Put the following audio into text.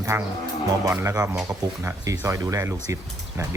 ทางหมอบอลแล้วก็หมอกระปุกนะฮะที่ซอยดูแลลูกศิษย์นะ